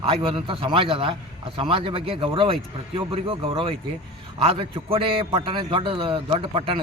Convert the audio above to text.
ಆಗಿ ಹೋದಂಥ ಸಮಾಜ ಅದ. ಆ ಸಮಾಜ ಬಗ್ಗೆ ಗೌರವ ಐತಿ, ಪ್ರತಿಯೊಬ್ಬರಿಗೂ ಗೌರವ ಐತಿ. ಆದರೆ ಚಿಕ್ಕೋಡಿ ಪಟ್ಟಣ ದೊಡ್ಡ ದೊಡ್ಡ ಪಟ್ಟಣ.